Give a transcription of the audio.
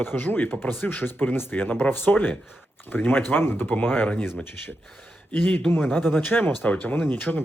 Підхожу і попросив щось перенести. Я набрав солі, приймати ванни допомагає організм очищати. І думаю, треба на чай оставити, а воно нічого не.